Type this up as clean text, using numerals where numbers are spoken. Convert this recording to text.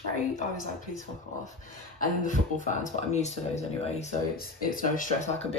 Straight. I was like, please fuck off. And then the football fans, but I'm used to those anyway, so it's no stress. I can be